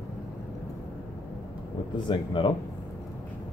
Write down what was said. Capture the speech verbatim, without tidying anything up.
With the zinc metal.